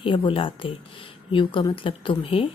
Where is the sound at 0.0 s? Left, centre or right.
Left.